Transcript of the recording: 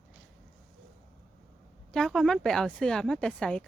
จักว่ามันไปเอาเสื้อมาแต่ไส